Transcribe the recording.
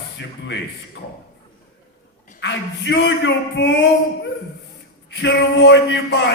Близько. А Дзюню був в червоній.